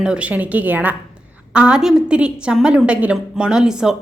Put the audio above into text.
ക്ഷണിക്കുകയാണ്. ആദ്യം ഇത്തിരി ചമ്മലുണ്ടെങ്കിലും മൊണോലിസോ.